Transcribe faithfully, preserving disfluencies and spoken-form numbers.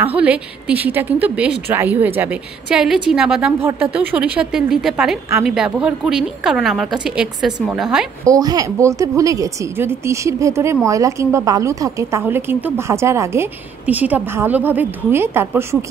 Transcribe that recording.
হলে তিসিটা কিন্তু বেশ ড্রাই হয়ে যাবে। চাইলে চীনাবাদাম ভর্তাতেও সরিষার তেল দিতে পারেন, আমি ব্যবহার করিনি কারণ আমার কাছে এক্সেস মনে হয়। ও হ্যাঁ, বলতে ভুলে গেছি, যদি তিসির ভেতরে ময়লা কিংবা বালু থাকে তাহলে কিন্তু ভাজার আগে তিসিটা ভালোভাবে ধুয়ে তারপর শুকিয়ে।